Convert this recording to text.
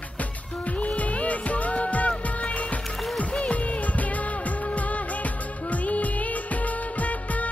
कोई ये तो बताए मुझे ये क्या हुआ है, कोई ये तो बताए।